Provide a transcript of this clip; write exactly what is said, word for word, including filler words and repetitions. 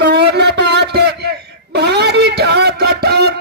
कौन बात भारी ठाक।